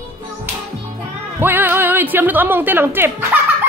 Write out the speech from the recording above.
Oi oi oi oi thiam lutuk a mawng te lang tep.